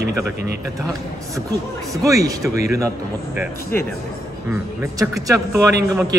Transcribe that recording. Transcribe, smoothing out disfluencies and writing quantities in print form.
見た時に、すごい人がいるなと思って。綺麗だよね。うん、めちゃくちゃトアリングも綺